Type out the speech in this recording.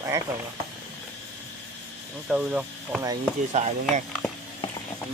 Ác rồi. Nó tươi luôn, con này như chưa xài luôn nha.